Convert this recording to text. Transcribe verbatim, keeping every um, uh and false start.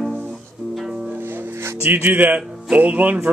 Do you do that old one from?